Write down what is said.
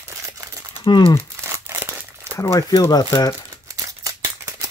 How do I feel about that?